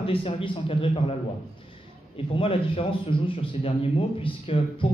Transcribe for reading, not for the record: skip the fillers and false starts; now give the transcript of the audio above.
Des services encadrés par la loi. Et pour moi, la différence se joue sur ces derniers mots, puisque pour